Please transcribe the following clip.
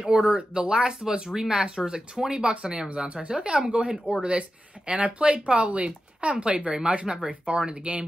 Order The Last of Us Remastered, like 20 bucks on Amazon. So I said, okay, I'm gonna go ahead and order this. And I played probably, haven't played very much. I'm not very far into the game.